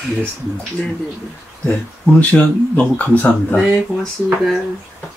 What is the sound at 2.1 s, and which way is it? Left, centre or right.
Speech, left.